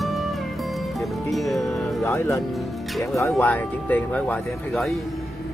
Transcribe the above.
Thì mình cứ gửi lên thì em gửi hoài, chuyển tiền em gửi hoài thì em phải gửi.